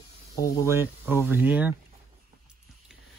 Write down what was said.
All the way over here.